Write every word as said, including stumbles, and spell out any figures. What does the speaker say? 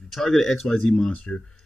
You target an X Y Z monster.